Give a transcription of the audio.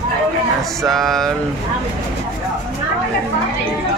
Inasal.